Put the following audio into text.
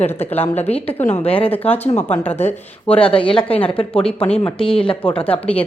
எடுத்துக்கலாம். இல்லை வீட்டுக்கு நம்ம வேறு எதுக்காச்சும் நம்ம பண்ணுறது, ஒரு அதை ஏலக்காய் நிறைய பேர் பொடி பண்ணி நம்ம டீயில் போடுறது, அப்படி.